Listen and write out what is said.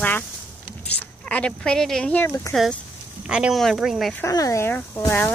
I had to put it in here because I didn't want to bring my phone in there. Well,